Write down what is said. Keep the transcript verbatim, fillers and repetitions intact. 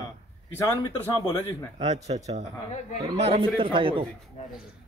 किसान मित्र सांप बोले जिसने। अच्छा अच्छा, हाँ। हमारा मित्र था ये तो।